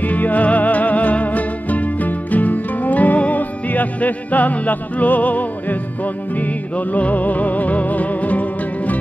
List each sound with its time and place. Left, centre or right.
0.0 s music: left